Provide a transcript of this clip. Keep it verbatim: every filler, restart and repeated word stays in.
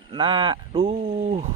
Nah, duh.